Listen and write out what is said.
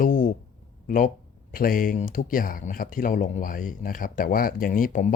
รูป ลบเพลงทุกอย่างนะครับที่เราลงไว้นะครับ แต่ว่าอย่างนี้ผม